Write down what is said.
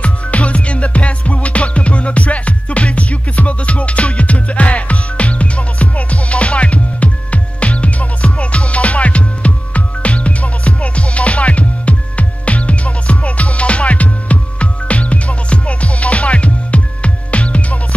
Cause in the past we were taught to burn our trash. So bitch, you can smell the smoke till you turn to ash. Smell the smoke from my mic. Smell the smoke from my mic. Smell the smoke from my mic. Smell the smoke from my mic. Smell the smoke from my mic. Smell the